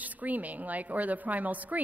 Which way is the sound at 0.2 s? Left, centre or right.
Right.